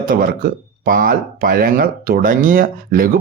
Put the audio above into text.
ർക്ക് പാൽ, പഴങ്ങൾ തുടങ്ങിയ ലഘു.